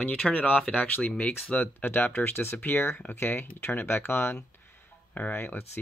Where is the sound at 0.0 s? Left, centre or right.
Left.